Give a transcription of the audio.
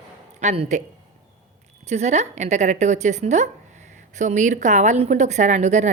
అంతే. చూసారా ఎంత కరెక్ట్గా వచ్చేసిందో. సో మీరు కావాలనుకుంటే ఒకసారి అనుగారిని.